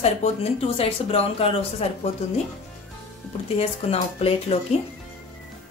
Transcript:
సరిపోతుంది. 2 sides brown colour వస్తే సరిపోతుంది. ఇప్పుడు తీసేసుకుందాం ప్లేట్లోకి.